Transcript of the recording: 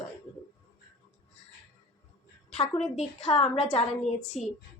জয় গুরু। ঠাকুরের দীক্ষা আমরা যারা নিয়েছি,